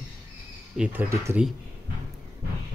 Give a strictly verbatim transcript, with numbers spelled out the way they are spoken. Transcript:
A thirty three.